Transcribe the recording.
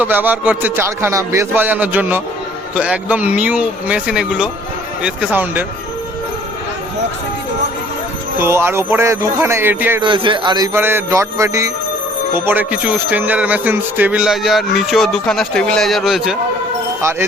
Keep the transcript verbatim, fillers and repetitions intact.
ব্যবহার করছে চারখানা বেস বাজানোর জন্য। তো একদম নিউ মেশিন এগুলো এসকে সাউন্ডের। তো আর ওপরে দুখানা এটিআই রয়েছে, আর এইবারে ডট প্যাটি, ওপরে কিছু স্ট্রেঞ্জারের মেশিন, স্টেবিলাইজার, নিচেও দুখানা স্টেবিলাইজার রয়েছে। আর।